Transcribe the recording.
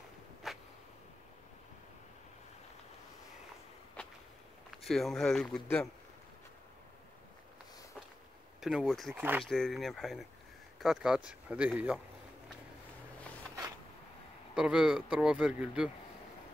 فيهم هذه قدام بنوات اللي كيفاش دايرين يا محاينك. 4x4 هذه هي 3.2.